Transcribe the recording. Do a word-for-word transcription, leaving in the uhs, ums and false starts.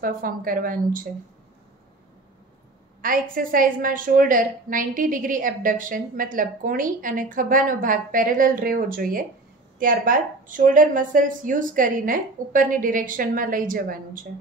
Perform કરવાનું છે. આ એક્સરસાઇઝમાં shoulder ninety degree એબડક્શન, મતલબ કોણી અને ખભાનો ભાગ પેરેલલ રહેવો જોઈએ. ત્યારબાદ shoulder muscles use કરીને ઉપરની ડિરેક્શનમાં લઈ જવાનું છે.